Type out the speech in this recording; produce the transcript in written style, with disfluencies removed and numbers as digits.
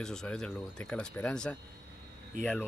Usuarios de la Ludoteca La Esperanza y a los